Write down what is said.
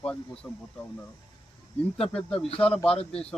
ఉపాధి కోసం పోతూ ఉన్నారు. ఇంత పెద్ద విశాల భారతదేశం.